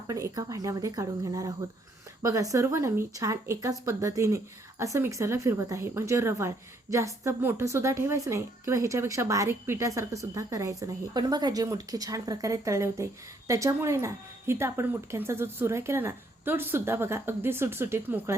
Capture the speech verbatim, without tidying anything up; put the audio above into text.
आपण एका भांड्यामध्ये काढून घेणार आहोत. बघा, सर्व ना मी छान एकाच पद्धतीने असं मिक्सरला फिरवत आहे. म्हणजे रवाळ जास्त मोठंसुद्धा ठेवायचं नाही किंवा ह्याच्यापेक्षा बारीक पिठासारखं सुद्धा करायचं नाही. पण बघा, जे मुटके छान प्रकारे तळले होते त्याच्यामुळे ना इथं आपण मुटक्यांचा जो चुरा केला ना तो सुद्धा बघा अगदी सुटसुटीत मोकळा.